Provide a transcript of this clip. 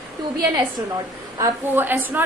To be an astronaut. आपको astronaut.